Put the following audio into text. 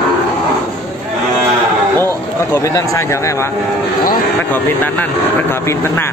Oh, rego pinten sanjange, Pak? Rego pintenan, rego pintenan.